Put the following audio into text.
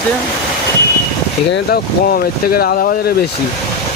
এখানে তাও কম, এর থেকে রাধাবাজারে বেশি।